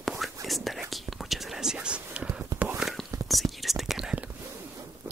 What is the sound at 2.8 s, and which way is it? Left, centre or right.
Whispering, centre.